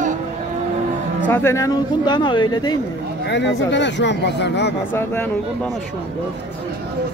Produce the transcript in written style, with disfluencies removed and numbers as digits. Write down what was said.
Zaten en uygun dana öyle değil mi? En uygun dana şu an pazarda abi. Pazarda en uygun dana şu anda. Evet.